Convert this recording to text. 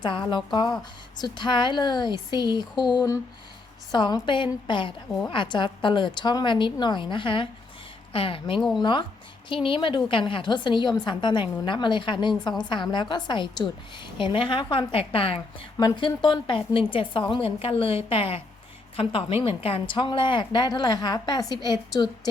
จ๊ะแล้วก็สุดท้ายเลย4คูณ2เป็น8โอ้อาจจะเตลิดช่องมานิดหน่อยนะคะ ไม่งงเนาะทีนี้มาดูกันค่ะทศนิยม3ตำแหน่งหนูนับมาเลยค่ะ1 2 3แล้วก็ใส่จุดเห็นไหมคะความแตกต่างมันขึ้นต้น8 1 7 2เหมือนกันเลยแต่ คำตอบไม่เหมือนกันช่องแรกได้เท่าไหร่คะ